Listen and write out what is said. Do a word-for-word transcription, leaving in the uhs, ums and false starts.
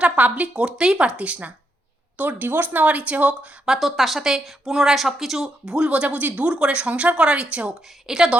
Public করতেই পারতিস না। তোর ডিভোর্স নেওয়ার ইচ্ছে হোক বা তোর তার সাথে পুনরায় সব কিছু ভুল বোঝাবুঝি দূর করে সংসার করার ইচ্ছে হোক, এটা।